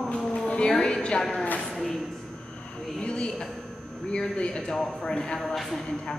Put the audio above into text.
Very generous and really weirdly adult for an adolescent in